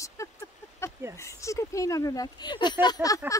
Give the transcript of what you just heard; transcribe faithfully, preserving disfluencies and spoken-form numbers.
Yes. She's got paint on her neck.